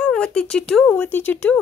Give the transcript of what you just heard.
What did you do? What did you do?